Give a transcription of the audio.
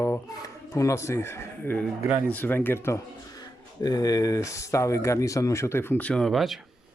Północnych granic Węgier to stały garnizon musiał tutaj funkcjonować.